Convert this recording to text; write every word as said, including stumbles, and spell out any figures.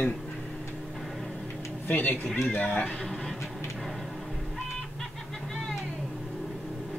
Think they could do that.